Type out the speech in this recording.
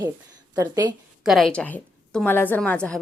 आहेत तर ते करायचे आहेत. तुम्हाला जर माझा हा